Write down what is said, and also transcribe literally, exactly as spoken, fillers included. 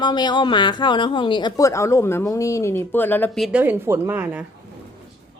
เอาแมวเอาหมาเข้านะห้องนี้เอ้ยเปิดเอาลมนะมองนี่นี่นี่เปิดแล้วแล้วปิดเดี๋ยวเห็นฝนมานะ